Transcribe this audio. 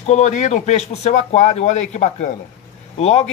Colorido, um peixe pro seu aquário, olha aí que bacana. Logo